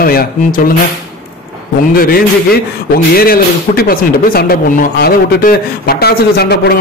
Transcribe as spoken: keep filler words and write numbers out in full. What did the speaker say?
தேவையா? ம் சொல்லுங்க. உங்க ரேஞ்சுக்கு உங்க ஏரியால இருக்க குட்டி பசங்கிட்ட போய் சண்டை போடணும். அதை விட்டுட்டு பட்டாசுக்கு சண்டை போடுங்க.